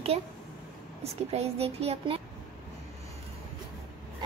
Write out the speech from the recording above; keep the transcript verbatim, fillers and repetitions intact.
ठीक है, इसकी प्राइस देख ली आपने।